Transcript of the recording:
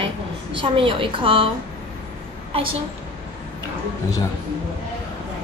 下面有一颗爱心。等一下。